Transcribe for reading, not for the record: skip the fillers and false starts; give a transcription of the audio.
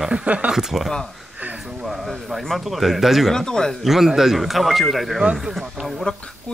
なことは。まあ今のところ大丈夫かな。今大丈夫。緩和球大だよ。俺はかっこ。